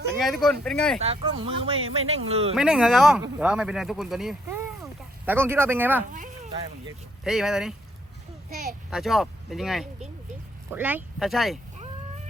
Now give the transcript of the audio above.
เป็นไงทุกคนเป็นไง ตากล้องมือไม่แน่งเลย ไม่แน่งเหรอตากล้องแต่ว่าไม่เป็นไรทุกคนตัวนี้ตากล้องคิดว่าเป็นไงบ้าง ได้มันเยอะ เท่ไหมตอนนี้ เท่ ถ้าชอบเป็นยังไง กดไลค์ ถ้าใช่